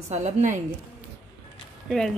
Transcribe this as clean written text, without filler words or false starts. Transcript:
मसाला बनाएंगे।